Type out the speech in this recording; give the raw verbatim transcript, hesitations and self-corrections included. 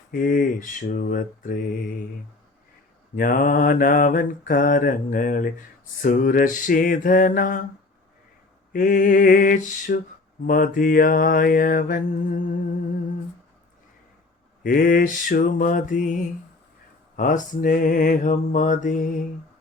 യേശുവത്രേ. ഞാനവൻ കരങ്ങളിൽ സുരക്ഷിതനാ, യേശു മതിയായവൻ. യേശു മതി, ആ സ്നേഹം മതി.